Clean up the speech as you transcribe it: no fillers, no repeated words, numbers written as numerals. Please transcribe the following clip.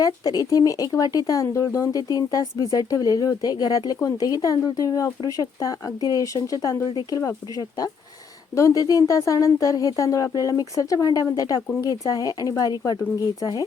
तर इथे मी एक वाटी तांदूळ 2 ते 3 तास भिजत ठेवलेले होते. घरातले कोणतेही तांदूळ तुम्ही वापरू शकता, अगदी रेशनचे तांदूळ देखील वापरू शकता. 2 ते 3 तासानंतर हे तांदूळ आपल्याला मिक्सरच्या भांड्यामध्ये टाकून घ्यायचं आहे आणि बारीक वाटून घ्यायचं आहे.